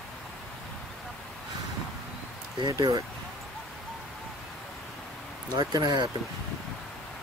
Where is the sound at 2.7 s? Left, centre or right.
Right.